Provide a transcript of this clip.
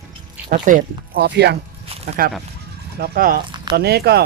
เกษตรพอเพียงนะครับ ครับ แล้วก็ตอนนี้ก็